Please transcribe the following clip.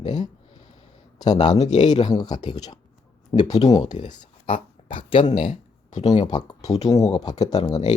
자, 나누기 A를 한 것 같아요. 그죠? 근데 부등호 어떻게 됐어? 아, 바뀌었네. 부등호가 바뀌었다는 건 A.